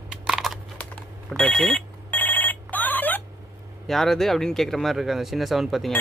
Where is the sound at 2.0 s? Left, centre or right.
Left.